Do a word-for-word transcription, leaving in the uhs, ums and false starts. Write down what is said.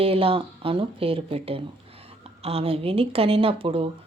షేలా అను పేరు పెట్టెను. ఆమె విని కనినప్పుడు.